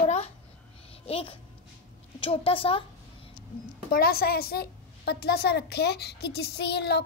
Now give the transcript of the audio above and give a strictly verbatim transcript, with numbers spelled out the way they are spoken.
एक छोटा सा बड़ा सा ऐसे पतला सा रखा है कि जिससे ये लॉक।